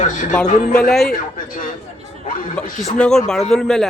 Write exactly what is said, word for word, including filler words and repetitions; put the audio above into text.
বারোদোল মেলায়, কৃষ্ণনগর বারোদোল মেলা।